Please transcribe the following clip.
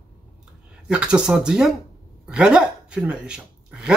اقتصاديا غلاء في المعيشة.